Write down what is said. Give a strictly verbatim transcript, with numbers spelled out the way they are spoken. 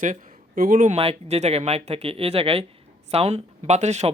ওইগুলো মাইক, যে জায়গায় মাইক থাকে এই জায়গায় সাউন্ড বাতাসের শব্দ।